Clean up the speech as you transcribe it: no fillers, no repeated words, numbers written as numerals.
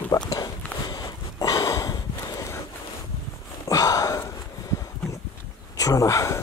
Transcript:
Back. I'm trying to.